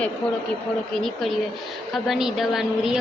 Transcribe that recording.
ફોડકી ફોડકી નીકળી હોય, ખબર નહીં દવાનું.